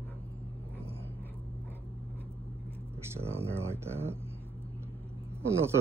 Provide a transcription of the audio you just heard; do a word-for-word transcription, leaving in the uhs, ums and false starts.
Push that on there like that. I don't know if